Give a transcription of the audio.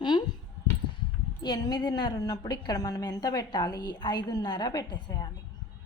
8.5 ఉన్నప్పుడు ఇక్కడ మనం ఎంత పెట్టాలి? 5.5 పెట్టేసేయాలి.